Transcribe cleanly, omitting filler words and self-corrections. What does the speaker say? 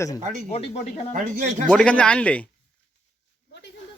Body খান যে আনলে।